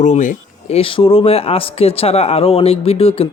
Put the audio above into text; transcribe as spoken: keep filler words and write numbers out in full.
শোরুমে। এই শোরুমে আজকে ছাড়া আরও অনেক ভিডিও কিন্তু।